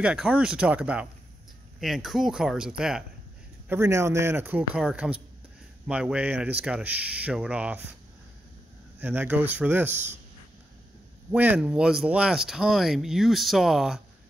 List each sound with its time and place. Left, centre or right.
0.0 s a man's voice: centre
9.0 s a man's voice: centre
11.3 s speech: centre